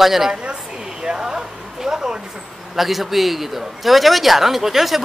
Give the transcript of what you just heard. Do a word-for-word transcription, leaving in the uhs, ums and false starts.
Nih. Kayaknya sih ya, itulah kalau lagi sepi. Lagi sepi gitu. Cewek-cewek jarang nih, kalau cewek saya.